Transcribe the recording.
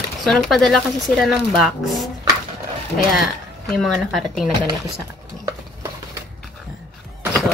So, nagpadala kasi sila ng box. Kaya, may mga nakarating na ganito sa amin. So,